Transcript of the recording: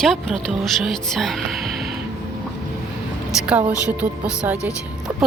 Життя продовжується. Цікаво, що тут посадять. Та.